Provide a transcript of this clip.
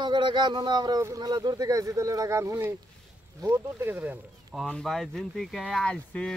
একটা গান শোনা, আমরা মেলা দূর থেকে আইছি, তাহলে একটা গান শুনি। বহুত দূর থেকে যাবে আমরা। অন ভাই জিন থেকে আইছে।